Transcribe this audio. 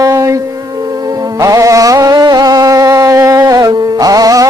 আ।